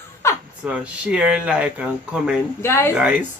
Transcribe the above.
So share, like, and comment, guys.